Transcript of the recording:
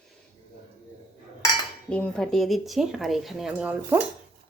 ডিম ফাটিয়ে দিচ্ছি। আর এখানে আমি অল্প